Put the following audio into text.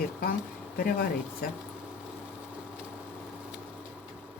Огіркам переваритися.